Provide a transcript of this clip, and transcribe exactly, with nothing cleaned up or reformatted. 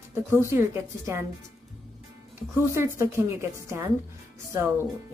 The closer you get to stand, the closer to the can you get to stand. So.